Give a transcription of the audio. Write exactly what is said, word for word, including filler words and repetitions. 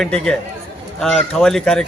ಗಂಟೆಗೆ ಆ, ಕವಾಲಿ ಕಾರ್ಯಕ್ರಮ.